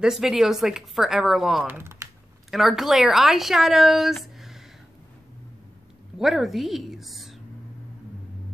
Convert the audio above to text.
This video is like forever long. And our glare eyeshadows. What are these?